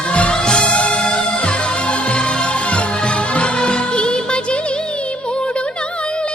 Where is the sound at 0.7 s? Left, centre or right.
Left.